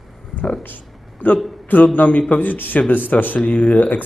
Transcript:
No, trudno mi powiedzieć, czy się wystraszyli.